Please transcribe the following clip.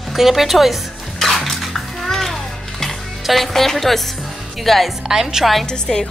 Clean up your toys. Tony, clean up your toys. You guys, I'm trying to stay